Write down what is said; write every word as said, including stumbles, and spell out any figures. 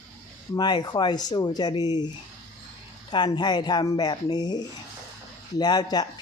ไม่ค่อยสู้จะดี ท่านให้ทำแบบนี้ แล้วจะ